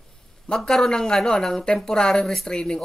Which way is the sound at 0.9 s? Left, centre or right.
Centre.